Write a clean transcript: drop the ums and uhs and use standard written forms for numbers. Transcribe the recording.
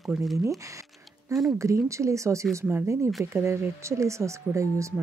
ಹಾಕ್ಕೊಂಡಿದ್ದೀನಿ. ನಾನು green chilli sauce use ಮಾಡಿದೆ, ನೀವು ಬೇಕಾದರೆ red chilli sauce ಕೂಡ ಯೂಸ್.